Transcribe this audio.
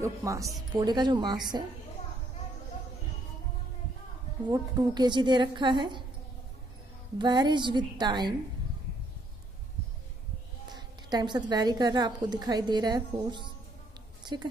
Of mass, body का जो मास है वो 2 kg दे रखा है, varies with time, time के साथ वेरी कर रहा है, आपको दिखाई दे रहा है फोर्स, ठीक है।